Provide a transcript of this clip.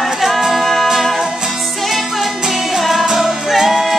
God. Sing with me, how great.